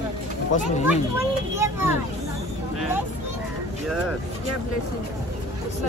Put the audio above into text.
Yes. Yeah, blessing.